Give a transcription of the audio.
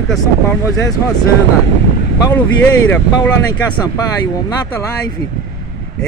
São Paulo, Moisés Rosana, Paulo Vieira, Paulo Alencar Sampaio, Nata Live.